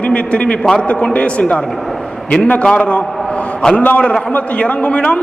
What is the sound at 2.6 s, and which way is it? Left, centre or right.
A man's voice, left.